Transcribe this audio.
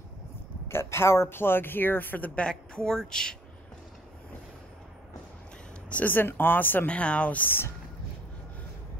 Got power plug here for the back porch. This is an awesome house.